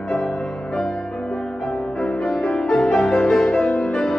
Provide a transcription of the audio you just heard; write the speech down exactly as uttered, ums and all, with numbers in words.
(no speech)